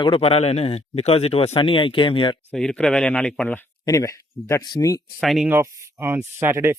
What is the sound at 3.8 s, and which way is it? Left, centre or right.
Speech, left.